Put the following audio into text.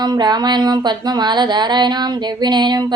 Ramayanam పద్మమాలధారాయణం దివ్యనయనం.